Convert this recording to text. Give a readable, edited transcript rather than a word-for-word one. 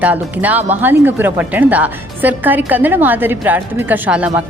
ತಾಲೂಕಿನ ಮಹಾಲಿಂಗಪುರ ಪಟ್ಟಣದ ಸರ್ಕಾರಿ ಕನ್ನಡ ಮಾದರಿ ಪ್ರಾಥಮಿಕ ಶಾಲಾ.